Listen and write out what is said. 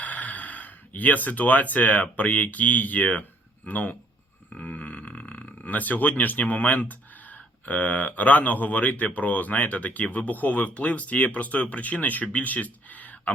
Є ситуація, при якій, ну, на сьогоднішній момент рано говорити про, знаєте, такий вибуховий вплив з тієї простої причини, що більшість.